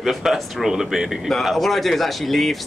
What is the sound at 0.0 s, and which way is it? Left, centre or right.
Speech, centre.